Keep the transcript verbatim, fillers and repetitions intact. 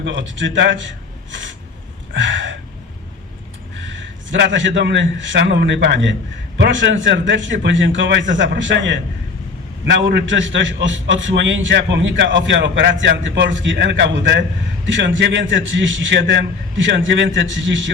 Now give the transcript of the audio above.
Go odczytać. Zwraca się do mnie: szanowny panie, proszę serdecznie podziękować za zaproszenie na uroczystość odsłonięcia pomnika ofiar operacji antypolskiej N K W D tysiąc dziewięćset trzydzieści siedem do tysiąc dziewięćset trzydzieści.